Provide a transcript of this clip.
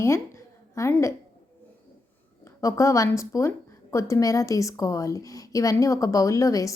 And ఒక 1 spoon కొత్తిమీర తీసుకోవాలి. ఇవన్నీ ఒక బౌల్లో వేసుకోవాలి.